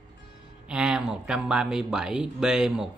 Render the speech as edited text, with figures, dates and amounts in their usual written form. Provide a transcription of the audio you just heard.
A 137, B.